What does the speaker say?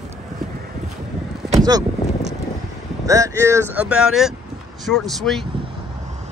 So that is about it. Short and sweet.